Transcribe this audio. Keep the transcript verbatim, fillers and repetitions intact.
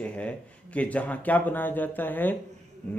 है कि जहां क्या बनाया जाता है?